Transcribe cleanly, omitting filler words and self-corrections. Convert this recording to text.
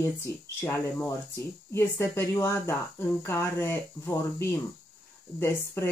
Vieții și ale morții. Este perioada în care vorbim despre